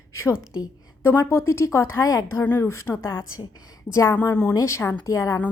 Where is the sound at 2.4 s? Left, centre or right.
Left.